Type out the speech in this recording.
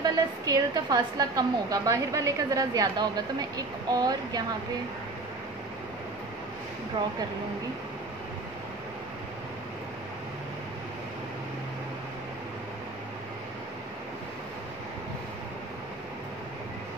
वाला स्केल का फासला कम होगा, बाहर वाले का ज़रा ज़्यादा होगा। तो मैं एक और यहाँ पे ड्रॉ कर लूँगी।